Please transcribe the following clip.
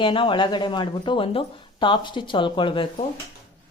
ಒಳಗಡೆ ಮಾಡಿಬಿಟ್ಟು ಒಂದು ಟಾಪ್ ಸ್ಟಿಚ್ ಹೊಲ್ಕೊಳ್ಬೇಕು.